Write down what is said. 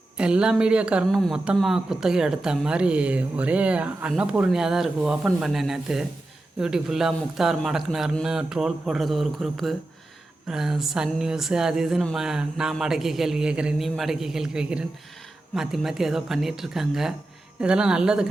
எல்லா மீடியாக்காரனும் மொத்தமாக குத்தகை எடுத்த மாதிரி ஒரே அன்னபூரணியாக தான் இருக்குது. ஓப்பன் பண்ணேன் நேற்று. யூடியூப் ஃபுல்லாக முக்தார் மடக்குனார்னு ட்ரோல் போடுறது ஒரு group, Sun news அது இதுன்னு நான் மடக்கி கேள்வி கேட்குறேன், நீ மடக்கி கேள்வி கேட்குறேன்னு மாற்றி மாற்றி ஏதோ பண்ணிகிட்ருக்காங்க. இதெல்லாம் நல்லது.